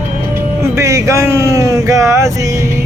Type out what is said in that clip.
भी गंगा सी।